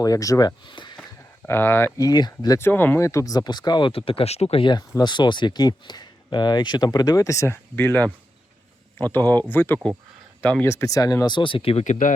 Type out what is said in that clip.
Як живе. І для цього ми тут запускали, тут така штука є, насос, який, якщо там придивитися, біля отого витоку, там є спеціальний насос, який викидає.